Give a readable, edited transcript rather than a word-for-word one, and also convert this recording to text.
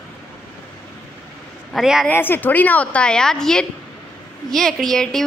अरे यार ऐसे थोड़ी ना होता है यार, ये क्रिएटिव।